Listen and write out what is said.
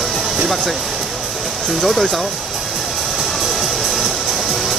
李百成全組對手。